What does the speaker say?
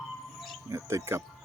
เนี่ยติดกับ